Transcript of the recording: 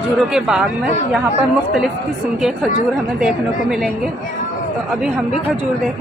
खजूरों के बाग में यहाँ पर मुख्तलिफ़ किस्म के खजूर हमें देखने को मिलेंगे। तो अभी हम भी खजूर देखें।